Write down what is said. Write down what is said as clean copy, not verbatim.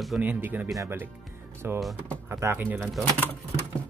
Ko na yan, hindi ko na binabalik. So, hatakin nyo lang to.